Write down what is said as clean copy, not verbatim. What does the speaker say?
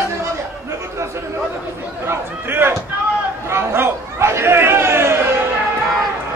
Три, бе! Браво!